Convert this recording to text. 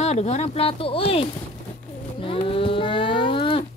Daghan ang plato oy. Na.